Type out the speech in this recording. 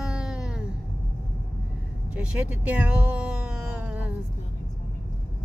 Chế xe thì tiêu.